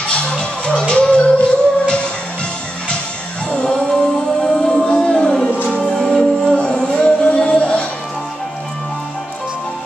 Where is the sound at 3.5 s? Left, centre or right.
Left.